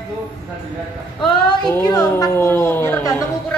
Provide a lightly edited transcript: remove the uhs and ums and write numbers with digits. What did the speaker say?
Itu bisa dilihat, Kak. Oh, iki lho 40. Ya tergantung ukuran.